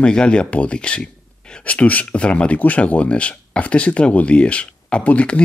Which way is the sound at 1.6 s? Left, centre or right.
Left.